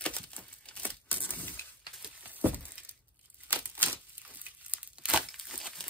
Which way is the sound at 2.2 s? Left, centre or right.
Right.